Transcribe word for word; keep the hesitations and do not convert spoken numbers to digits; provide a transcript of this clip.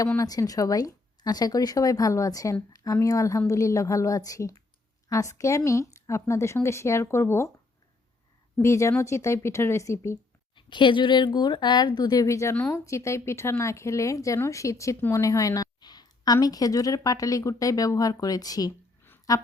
কেমন আছেন সবাই? আশা করি সবাই ভালো আছেন। আমিও আলহামদুলিল্লাহ ভালো আছি। আজকে আমি আপনাদের সঙ্গে শেয়ার করব ভিজানো চিতাই পিঠার রেসিপি। খেজুরের গুড় আর দুধে ভিজানো চিতাই পিঠা না খেলে যেন শীত শীত মনে হয় না। আমি খেজুরের পাটালি গুড়টাই ব্যবহার করেছি।